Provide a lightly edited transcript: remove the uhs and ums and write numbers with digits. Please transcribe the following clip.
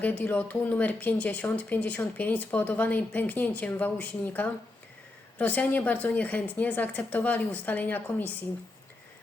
Tragedii lotu nr 50-55 spowodowanej pęknięciem wału silnika, Rosjanie bardzo niechętnie zaakceptowali ustalenia komisji.